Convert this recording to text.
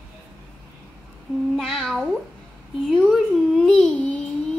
Now you need.